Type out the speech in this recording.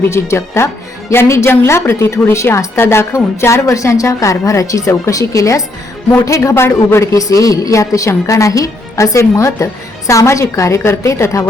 अभिजित जगताप यांनी जंगलाप्रती थोडीशी आस्था दाखवून 4 वर्षांच्या कारभाराची चौकशी केल्यास मोठे घबाड उघडकीस येईल यात शंका नाही, असे मत सामाजिक कार्यकर्ते तथा